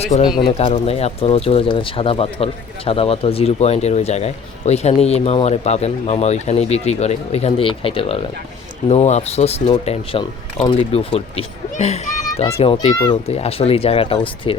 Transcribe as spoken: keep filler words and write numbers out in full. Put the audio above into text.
করার কোনো কারণ নেই, আপনারাও চলে যাবেন সাদা পাথর, সাদা পাথর জিরো পয়েন্টের ওই জায়গায়, ওইখানেই এই মামারে পাবেন। মামা ওইখানেই বিক্রি করে, ওইখান থেকেই খাইতে পারবেন। নো আফসোস, no tension, only do ফুর্তি। তো আজকের মতো এই পর্যন্তই। আসলে এই জায়গাটা অস্থির।